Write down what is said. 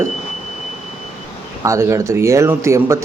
அதுக்கு அடுத்தது 780.